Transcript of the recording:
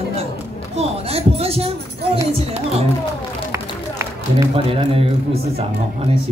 吼，来拍声鼓励一下吼。今日看到咱的副市长吼，按呢。